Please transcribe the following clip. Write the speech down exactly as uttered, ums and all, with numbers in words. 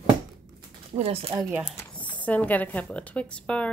What else? Oh, yeah. Son got a couple of Twix bars.